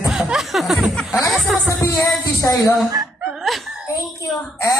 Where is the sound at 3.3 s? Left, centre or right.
Centre.